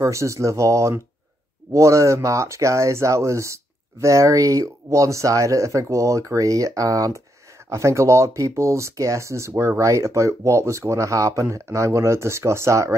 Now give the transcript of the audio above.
versus Levan. What a match, guys. That was very one-sided, I think we'll all agree. And I think a lot of people's guesses were right about what was going to happen, and I'm going to discuss that right.